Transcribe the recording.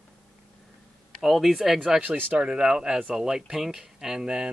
All these eggs actually started out as a light pink, and then